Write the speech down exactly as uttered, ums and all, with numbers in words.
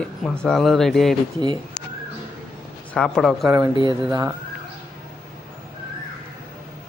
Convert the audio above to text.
Masala ready ஆகிடுச்சி. சாப்பிட உட்கார வேண்டியது தான்.